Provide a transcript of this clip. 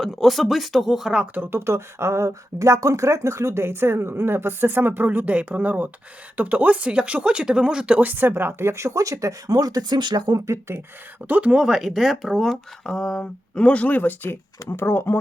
Особистого характеру, тобто для конкретних людей, це не це саме про людей, про народ. Тобто, ось, якщо хочете, ви можете ось це брати. Якщо хочете, можете цим шляхом піти. Тут мова йде про можливості, про